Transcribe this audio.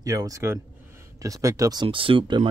Yo, it's good. Just picked up some soup that my